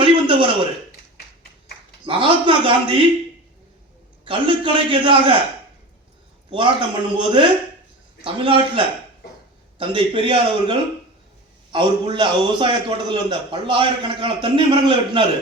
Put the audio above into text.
வழிவந்தவர் அவர். மகாத்மா காந்தி கள்ளுக்கடைக்கு எதிராக போராட்டம் பண்ணும்போது தமிழ்நாட்டில் தந்தை பெரியார் அவர்கள் அவருக்குள்ள விவசாய தோட்டத்தில் இருந்த பல்லாயிரக்கணக்கான தென்னை மரங்களை வெட்டினார்.